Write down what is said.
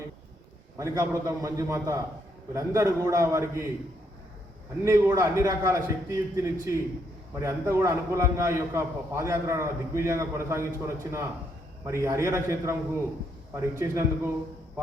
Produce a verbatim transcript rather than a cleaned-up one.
మలికాపురం మంజుమాత వీరందరూ కూడా వారికి అన్నీ కూడా అన్ని రకాల శక్తియుక్తినిచ్చి మరి అంతా కూడా అనుకూలంగా ఈ యొక్క పాదయాత్ర దిగ్విజయంగా కొనసాగించుకొని వచ్చిన మరి హరిహర క్షేత్రంకు మరి ఇచ్చేసినందుకు.